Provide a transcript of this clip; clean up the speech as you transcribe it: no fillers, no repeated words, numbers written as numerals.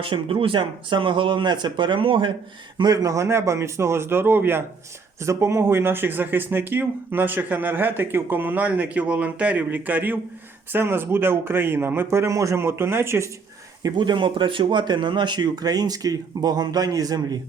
Вашим друзям. Саме головне — це перемоги, мирного неба, міцного здоров'я. З допомогою наших захисників, наших енергетиків, комунальників, волонтерів, лікарів, все в нас буде Україна. Ми переможемо ту нечисть і будемо працювати на нашій українській богом даній землі.